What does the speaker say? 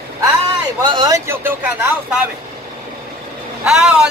Ai, antes é o teu canal, sabe? Ah, olha.